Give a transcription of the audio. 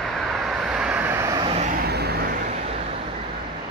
(no speech)